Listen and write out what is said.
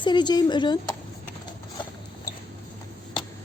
Göstereceğim ürün.